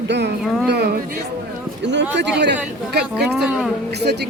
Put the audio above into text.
Да. Ну, кстати говоря, кстати.